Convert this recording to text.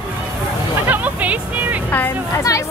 I got my face near it. As my